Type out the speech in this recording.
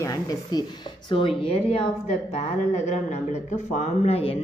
And C. So area of the parallelogram நம்மளுக்கு formula என்ன?